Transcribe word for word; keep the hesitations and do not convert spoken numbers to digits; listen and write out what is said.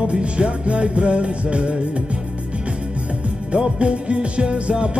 Robić jak najprędzej, dopóki się za.